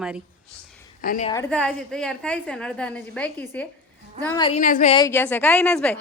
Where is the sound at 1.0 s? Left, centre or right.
Left.